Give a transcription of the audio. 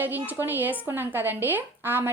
ఉపయోగించుకొని వేసుకున్నాం కదండి. ఆ.